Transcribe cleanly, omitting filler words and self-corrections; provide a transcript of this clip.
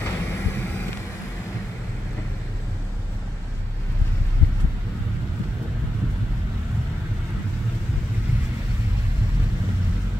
(no speech)